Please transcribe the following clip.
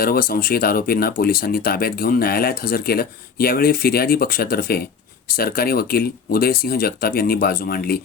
सर्व संशयित आरोपींना पोलिसांनी ताब्यात घेऊन न्यायालयात हजर केलं. यावेळी फिर्यादी पक्षातर्फे सरकारी वकील उदयसिंह जगताप यांनी बाजू मांडली.